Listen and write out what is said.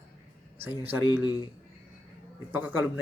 sa inyong sarili. Ipakakaloob na.